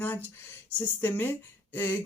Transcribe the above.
İnanç sistemi.